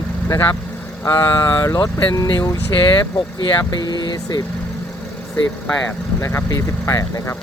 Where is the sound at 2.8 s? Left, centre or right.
Left.